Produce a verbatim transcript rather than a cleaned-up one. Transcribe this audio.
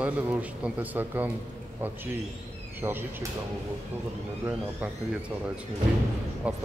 Է, որ տնտեսական աճի շարժիչը կամ ուղղորդողը լինելու են ապրանքների և ծառայությունների։